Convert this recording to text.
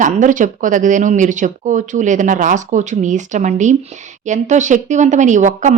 అందరూ చెప్పుకోదగ్గదేను, మీరు చెప్పుకోవచ్చు, లేదన్నా రాసుకోవచ్చు, మీ ఇష్టం అండి. ఎంతో శక్తివంతమైన ఈ ఒక్క